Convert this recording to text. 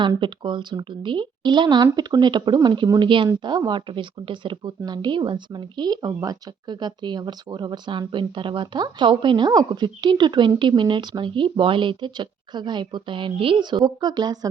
నానపెట్టుకోవాల్సి ఉంటుంది. ఇలా నానపెట్టుకునేటప్పుడు మనకి మునిగే అంత వాటర్ వేసుకుంటే సరిపోతుందండి. వన్స్ మనకి చక్కగా 3 అవర్స్ 4 అవర్స్ నానిపోయిన తర్వాత స్టవ్ పైన ఒక 15 to 20 minutes మనకి బాయిల్ అయితే చక్కగా అయిపోతాయండి. సో ఒక్క గ్లాస్.